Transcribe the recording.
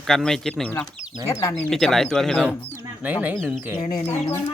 กันไม่ 71 เจ็ดละนี่ พี่จะหลายตัวให้เรา ไหน ไหน หนึ่งแก นี่ นี่ นี่